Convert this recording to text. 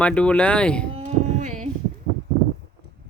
มาดูเลย โอ้ย